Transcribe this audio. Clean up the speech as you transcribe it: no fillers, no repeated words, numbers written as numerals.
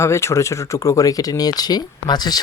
ছোট ছোট টুকরো করে কেটে নিয়েছি। মাছের।